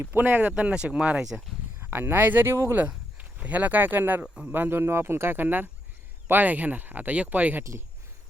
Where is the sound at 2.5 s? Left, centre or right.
Right.